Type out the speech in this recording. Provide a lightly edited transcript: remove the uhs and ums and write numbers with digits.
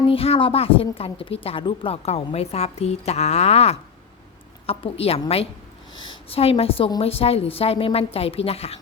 นี้500 บาทเช่นกันกับพี่จ๋ารูปหล่อเก่าไม่ทราบที่จ้า เอาปูเอี่ยมไหม ใช่ไหมทรงไม่ใช่หรือใช่ไม่มั่นใจพี่นะคะ